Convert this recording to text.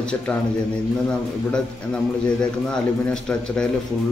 വെച്ചിട്ടാണ് ചെയ്യുന്നത്. ഇന്ന് ഇവിടെ നമ്മൾ ചെയ്തേക്കുന്ന അലുമിനിയം സ്ട്രക്ചറിൽ ഫുൾ.